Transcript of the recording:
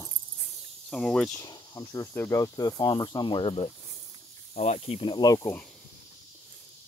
Some of which I'm sure still goes to a farmer somewhere, but I like keeping it local.